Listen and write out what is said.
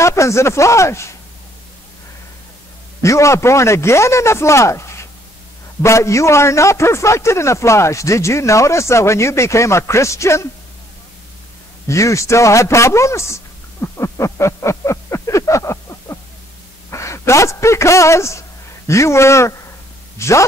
Happens in the flesh. You are born again in the flesh, but you are not perfected in the flesh. Did you notice that when you became a Christian, you still had problems? Yeah. That's because you were just